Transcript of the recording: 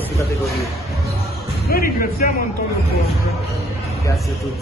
Categorie. Noi ringraziamo Antonio Bosco. Grazie a tutti.